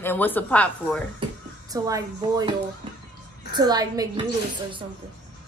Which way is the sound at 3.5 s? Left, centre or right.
Centre.